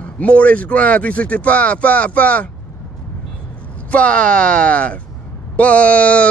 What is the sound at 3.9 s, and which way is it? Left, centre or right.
A man's voice, centre.